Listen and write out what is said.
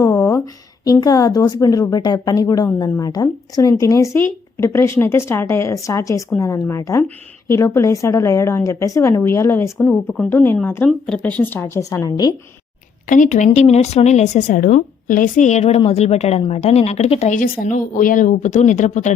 So ఇంకా దోసపిండి రుబ్బే పని కూడా ఉందన్నమాట. సో నేను తినేసి ప్రిపరేషన్ అయితే స్టార్ట్ చేసుకున్నాను అనమాట. ఈ లోపు లేసాడో లేయడో అని చెప్పేసి వాడిని ఉయ్యాల్లో వేసుకుని ఊపుకుంటూ నేను మాత్రం ప్రిపరేషన్ స్టార్ట్ చేశానండి. కానీ 20 మినిట్స్లోనే లేసేసాడు. లేచి ఏడవడం మొదలుపెట్టాడు అనమాట. నేను అక్కడికి ట్రై చేశాను ఉయ్యాల ఊపుతూ నిద్రపోతాడు.